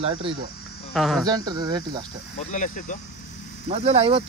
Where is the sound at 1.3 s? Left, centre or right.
Centre.